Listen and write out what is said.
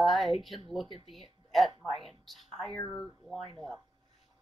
I can look at my entire lineup.